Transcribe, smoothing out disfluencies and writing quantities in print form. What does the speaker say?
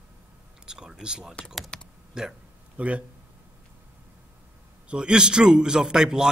It's called isLogical. There. Okay. So is true is of type